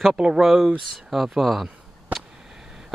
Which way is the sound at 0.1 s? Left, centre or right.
Centre.